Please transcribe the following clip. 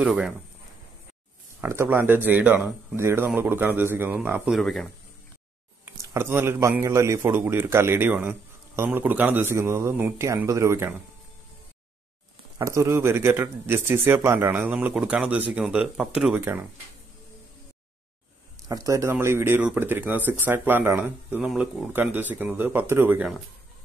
രൂപയാണ്. അടുത്ത plant ജെയ്ഡാണ്. Jade നമ്മൾ കൊടുക്കാൻ ഉദ്ദേശിക്കുന്നത് 40 രൂപയ്ക്കാണ്. അടുത്ത നല്ലൊരു ഭംഗിയുള്ള ലീഫോട് കൂടി ഒരു കലേഡിയമാണ്. അത് നമ്മൾ കൊടുക്കാൻ ഉദ്ദേശിക്കുന്നത് 150 രൂപയ്ക്കാണ്. അടുത്തൊരു വെരിഗേറ്റഡ് ജസ്റ്റിസിയ പ്ലാന്റ് ആണ്. ഇത് നമ്മൾ കൊടുക്കാൻ ഉദ്ദേശിക്കുന്നത് 10 രൂപയ്ക്കാണ്. അടുത്തതായിട്ട് നമ്മൾ ഈ വീഡിയോയിൽ ഉൾപ്പെടുത്തിയിരിക്കുന്നത് സിക്സ് ആക്ക് പ്ലാന്റ് ആണ്. ഇത് നമ്മൾ കൊടുക്കാൻ ഉദ്ദേശിക്കുന്നത് 10 രൂപയ്ക്കാണ്.